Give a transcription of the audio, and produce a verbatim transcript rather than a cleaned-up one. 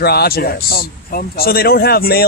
Androgynous. Yeah, come, come so they don't have male.